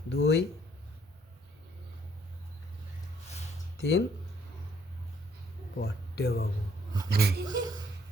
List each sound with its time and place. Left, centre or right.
0.1 s speech: left
3.8 s speech: left
5.8 s speech: left
7.1 s speech: right
7.4 s a woman's voice: centre